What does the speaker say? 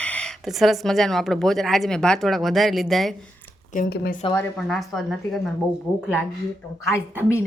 તો સરસ મજાનું આપણું ભોજન. આજે મેં ભાત થોડાક વધારે લીધા છે, કેમ કે મેં સવારે પણ નાસ્તો આજ નથી કર્યો, મને બહુ ભૂખ લાગી, તો હું ખાઈશ ધબીને.